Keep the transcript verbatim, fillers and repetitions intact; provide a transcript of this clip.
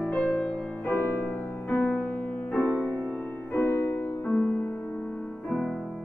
(no speech)